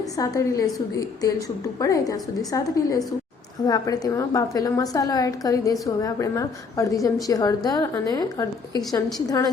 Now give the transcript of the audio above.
સાતળી લેશું. તેલ છૂટું પડે ત્યાં સુધી સાતળી લેશું. હવે આપણે તેમાં બાફેલો મસાલો એડ કરી દઈશું. હવે આપણે એમાં અડધી ચમચી હળદર અને 1 ચમચી ધાણા.